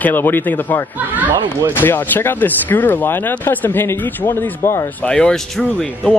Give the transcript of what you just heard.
Caleb, what do you think of the park? A lot of wood. But y'all, check out this scooter lineup. Custom painted each one of these bars by yours truly, the one